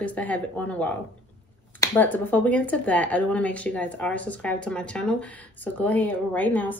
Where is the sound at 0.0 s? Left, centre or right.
Centre.